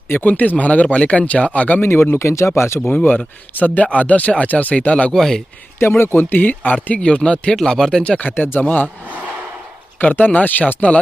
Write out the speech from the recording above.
29 महानगरपालिकांच्या आगामी निवडणुकींच्या पार्श्वभूमीवर सध्या आदर्श आचारसंहिता लागू आहे. त्यामुळे कोणतीही आर्थिक योजना थेट लाभार्थ्यांच्या खात्यात जमा करताना शासनाला.